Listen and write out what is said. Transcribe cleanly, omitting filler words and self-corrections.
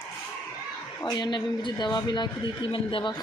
और इन्होंने अभी मुझे दवा भी ला के दी थी, मैंने दवा।